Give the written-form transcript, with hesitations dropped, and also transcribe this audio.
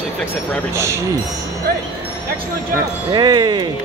Fix it for everybody. Jeez. Great. Excellent job. Hey.